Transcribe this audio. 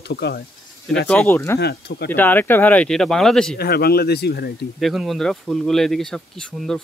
থোকা হয়। এটা টগর না? হ্যাঁ, থোকা। এটা আরেকটা ভ্যারাইটি, এটা বাংলাদেশি? হ্যাঁ, বাংলাদেশি ভ্যারাইটি। দেখুন বন্ধুরা, ফুলগুলো এদিকে সব কি সুন্দর।